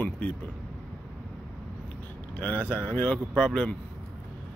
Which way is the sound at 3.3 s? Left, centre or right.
Centre.